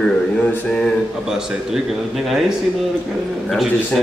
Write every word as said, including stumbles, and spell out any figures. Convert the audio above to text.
Girl, you know what I'm saying? I'm about to say three girls. Nigga, I ain't seen no other girl. But you just I'm just saying.